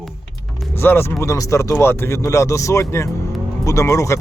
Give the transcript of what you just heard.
Зараз ми будемо стартувати від 0 до сотні. Будемо рухати.